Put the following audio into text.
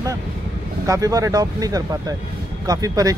ना काफ़ी बार अडॉप्ट नहीं कर पाता है, काफ़ी परेशान।